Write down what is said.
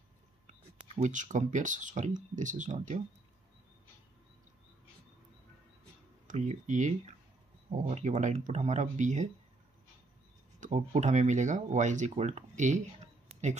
which compares, sorry this is not there, तो ये और ये वाला इनपुट हमारा B है, तो आउटपुट हमें मिलेगा y is equal to a x।